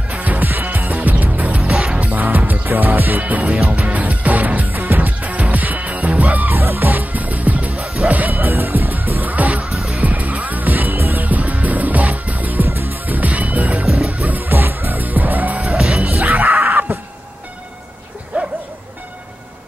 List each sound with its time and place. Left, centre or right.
0.2 s music: right
1.6 s music: centre
2.0 s music: right
2.7 s music: right
6.6 s music: right
8.3 s music: right
9.6 s music: centre
10.0 s music: right
11.2 s music: right
13.3 s music: right
13.8 s music: centre
14.2 s music: right
15.6 s music: centre
18.3 s bow-wow: right